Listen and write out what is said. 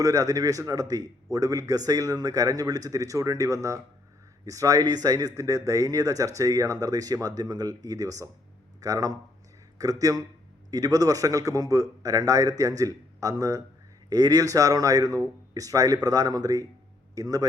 ഒരു അധിനിവേശം നടത്തി ഒടുവിൽ ഗസയിൽ നിന്ന് കരഞ്ഞു വിളിച്ച് തിരിച്ചോടേണ്ടി വന്ന ഇസ്രായേലി സൈന്യത്തിന്റെ ദയനീയത ചർച്ച ചെയ്യുകയാണ് അന്തർദേശീയ മാധ്യമങ്ങൾ ഈ ദിവസം. കാരണം കൃത്യം 20 വർഷങ്ങൾക്ക് മുമ്പ് 2005 അന്ന് ഏരിയൽ ഷാരോൺ ആയിരുന്നു ഇസ്രായേലി പ്രധാനമന്ത്രി. ഇന്ന്.